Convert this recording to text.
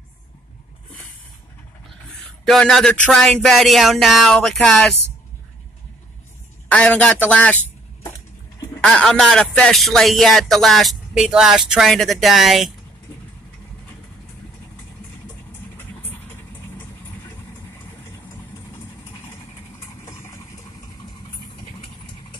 Do another train video now because I haven't got the last, I'm not officially yet the last train of the day.